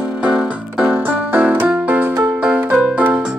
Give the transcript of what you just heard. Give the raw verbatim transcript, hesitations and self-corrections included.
(no speech)